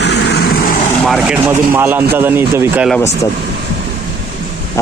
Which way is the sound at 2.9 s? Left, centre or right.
Centre.